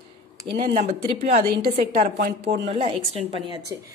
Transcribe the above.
என்ன நம்ம திருப்பியும் அதை இன்டர்செக்ட் ஆகிற பாயிண்ட் போடணும்ல, எக்ஸ்டெண்ட் பண்ணியாச்சு.